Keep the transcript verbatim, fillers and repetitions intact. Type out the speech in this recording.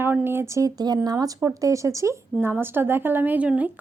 নিয়েছি, নামাজ পড়তে এসেছি। নামাজটা দেখালাম এই জন্যই।